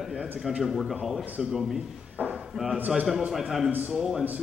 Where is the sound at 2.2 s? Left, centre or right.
Right.